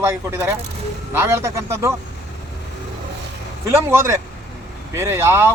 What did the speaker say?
ಕೊಟ್ಟಿದ್ದಾರೆ. ನಾವು ಹೇಳ್ತಕ್ಕಂಥದ್ದು, ಫಿಲಮ್ಗೆ ಹೋದ್ರೆ ಬೇರೆ ಯಾವ.